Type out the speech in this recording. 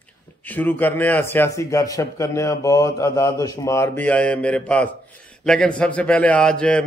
शुरू करने हैं, सियासी गपशप करने हैं। बहुत अदाद शुमार भी आए हैं मेरे पास, लेकिन सबसे पहले आज।